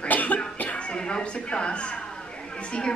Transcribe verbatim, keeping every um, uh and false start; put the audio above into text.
So the rope's across. You see here.